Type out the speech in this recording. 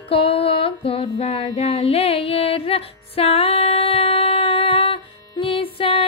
Ko gorba galeyera sa ni sa.